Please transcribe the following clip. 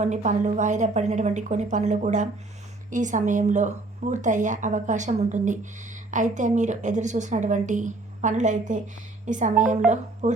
కొన్ని పనులు వాయిదా పడినటువంటి కొన్ని పనులు కూడా ఈ సమయంలో పూర్తయ్యే అవకాశం ఉంటుంది. అయితే మీరు ఎదురు చూసినటువంటి పనులైతే ఈ సమయంలో.